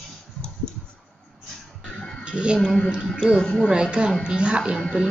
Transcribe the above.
Okey, yang nombor 3, huraikan pihak yang perlu.